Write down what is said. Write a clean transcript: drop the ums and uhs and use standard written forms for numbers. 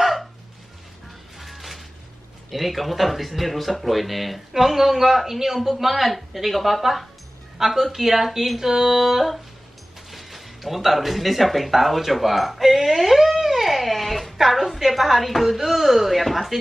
Ini kamu taruh di sini rusak loh ini. Enggak. Ini empuk banget. Jadi gak apa-apa. Aku kira gitu. Kamu taruh di sini siapa yang tahu coba? Kalau setiap hari duduk ya pasti.